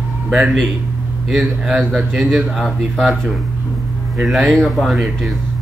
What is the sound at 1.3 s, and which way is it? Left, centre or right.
Speech, centre.